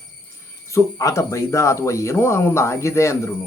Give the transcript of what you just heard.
So ಆತ ಬೈದ ಅಥವಾ ಏನೋ ಒಂದು ಆಗಿದೆ ಅಂದ್ರೂ.